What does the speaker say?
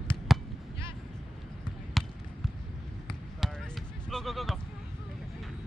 Sorry. Go, go, go, go.